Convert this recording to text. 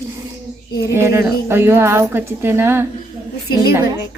ಎರಡು. ಅಯ್ಯೋ, ಹಾವು ಕಚ್ಚುತ್ತೇನಾ? ಇಲ್ಲ. ಬರ್ಬೇಕು.